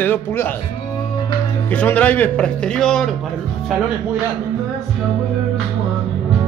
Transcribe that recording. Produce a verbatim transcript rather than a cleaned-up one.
De dos pulgadas, que son drivers para exterior o para salones muy grandes.